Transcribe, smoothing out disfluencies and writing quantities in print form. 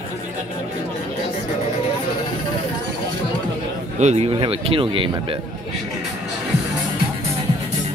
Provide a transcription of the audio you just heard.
Oh, they even have a Keno game, I bet.